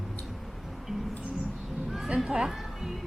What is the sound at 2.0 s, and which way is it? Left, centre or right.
Music, centre.